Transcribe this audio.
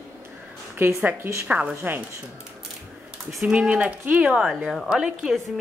Porque isso aqui escala, gente. Esse menino aqui, olha. Olha aqui esse